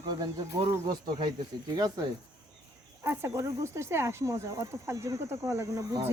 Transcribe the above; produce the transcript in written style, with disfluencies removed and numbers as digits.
কইবেন যে গরুর গোস্ত খাইতেছি, ঠিক আছে? আচ্ছা, গরুর গোস্ত হচ্ছে আস মজা, অত ফালজম কথা কওয়া লাগবে না, বুঝি।